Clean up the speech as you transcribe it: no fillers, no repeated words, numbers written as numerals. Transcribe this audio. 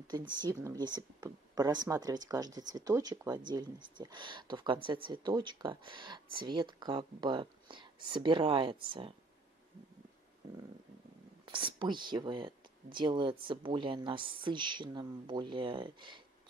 Интенсивным. Если рассматривать каждый цветочек в отдельности, то в конце цветочка цвет как бы собирается, вспыхивает, делается более насыщенным, более